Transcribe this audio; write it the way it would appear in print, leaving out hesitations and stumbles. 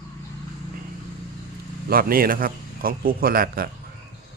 รอบนี้นะครับ ของปู่โคราชก็